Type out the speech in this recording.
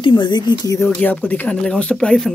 ही मज़े की चीज़ होगी, आपको दिखाने लगा हूँ, सरप्राइज।